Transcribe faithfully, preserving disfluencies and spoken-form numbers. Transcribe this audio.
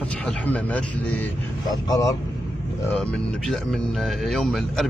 فتح الحمامات اللي بعد قرار من ابتداء من يوم الأربعاء.